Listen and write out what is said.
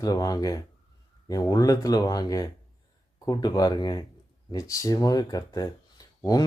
வாங்க, என் உள்ளத்தில் வாங்க, கூப்பிட்டு பாருங்க. நிச்சயமாக கர்த்தர்.